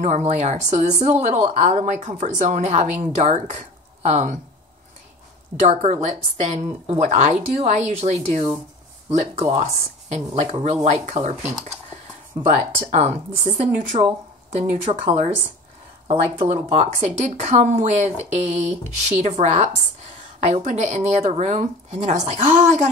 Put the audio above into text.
Normally are. So this is a little out of my comfort zone, having darker lips than what I do. I usually do lip gloss and like a real light color pink. But this is the neutral colors. I like the little box. It did come with a sheet of wraps. I opened it in the other room and then I was like, oh, I gotta